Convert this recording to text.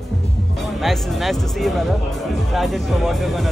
Nice to see you, brother. Excited for what we're gonna